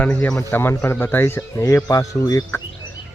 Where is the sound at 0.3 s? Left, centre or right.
Left.